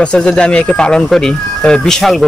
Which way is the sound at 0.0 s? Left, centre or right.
Centre.